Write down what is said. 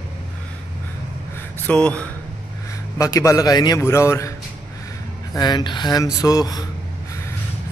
सो बाकी बालक आए नहीं है भूरा और and I am so.